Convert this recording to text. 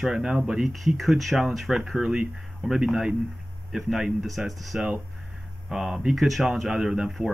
Right now, but he could challenge Fred Kerley or maybe Knighton if Knighton decides to sell. He could challenge either of them for